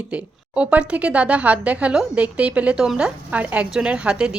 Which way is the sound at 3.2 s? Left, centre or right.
Right.